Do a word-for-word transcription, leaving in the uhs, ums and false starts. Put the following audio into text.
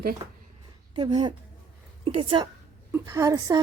ते भे तिचा फारसा.